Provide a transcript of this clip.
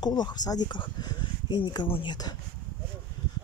Школах, в садиках и никого нет.